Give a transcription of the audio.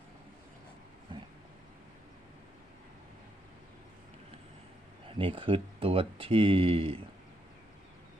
นี่คือตัวที่